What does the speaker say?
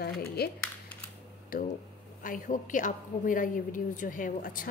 है ये। तो I hope कि आपको मेरा ये वीडियो जो है वो अच्छा।